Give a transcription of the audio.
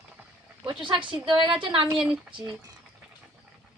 কচু শাক সিদ্ধ হয়ে গেছে, নামিয়ে নিচ্ছি।